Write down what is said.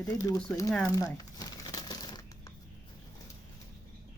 จะได้ดูสวยงามหน่อย